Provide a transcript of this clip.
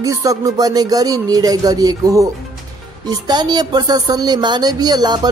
सक्नुपर्ने गरी निर्णय गरिएको हो। स्थानीय प्रशासनले मानवीय।